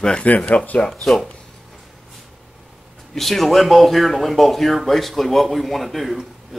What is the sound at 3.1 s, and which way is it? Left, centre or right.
Speech, centre.